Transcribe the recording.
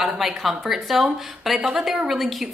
Out of my comfort zone, but I thought that they were really cute.